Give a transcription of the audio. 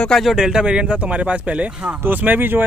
का जो delta variant था तुम्हारे पास पहले, तो उसमें भी जो है।